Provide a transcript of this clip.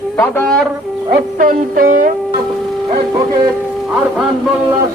দাদার অত্যন্ত অ্যাডভোকেট আরফান মোল্লা।